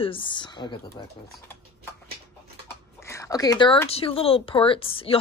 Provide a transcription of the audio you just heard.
I got the backwards. Okay, there are two little ports. You'll